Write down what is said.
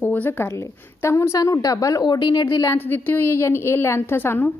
سپوز کر لئے۔ تاں ہن سانوں ڈبل آرڈینیٹ دی لینتھ دتی ہوئی ہے، یعنی ایہہ لینتھ سانوں۔